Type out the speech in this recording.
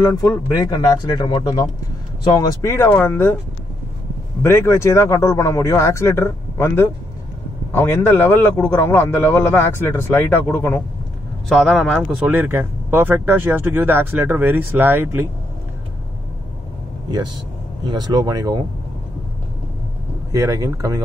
And full brake and accelerator மட்டும்தான். So அவங்க ஸ்பீடை வந்து பிரேக் வச்சே தான் கண்ட்ரோல் பண்ண முடியும். ஆக்சிலேட்டர் வந்து அவங்க எந்த லெவலில் கொடுக்குறாங்களோ அந்த லெவலில் தான் ஆக்சிலேட்டர் ஸ்லைட்டாக கொடுக்கணும். ஸோ அதான் நான் மேம்க்கு சொல்லியிருக்கேன். பர்ஃபெக்டாக she has to give the accelerator very slightly. Yes, நீங்கள் ஸ்லோ பண்ணிக்கோங்க. Here again coming.